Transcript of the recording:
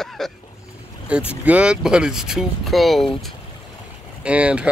It's good, but it's too cold. And